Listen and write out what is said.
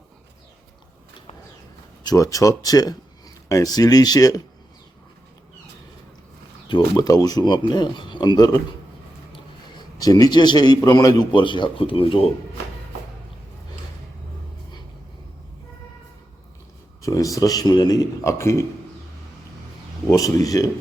જો આ છત છે, અહીં સીડી છે. જો બતાવું છું આપને અંદર જે નીચે છે એ પ્રમાણે જ ઉપર છે આખું. તમે જુઓ, જો અહીં સરસ મજાની આખી ઓસરી છે.